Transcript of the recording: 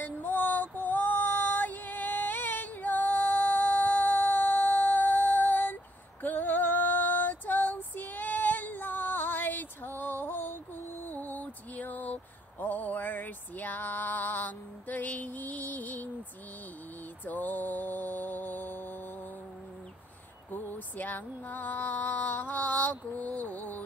莫过隐忍，歌声闲来愁故旧，偶尔相对影迹踪。故乡啊，故。